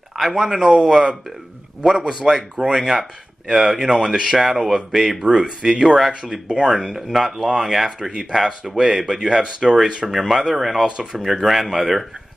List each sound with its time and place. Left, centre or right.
0.1 s speech: centre
6.2 s speech: centre
6.7 s speech: centre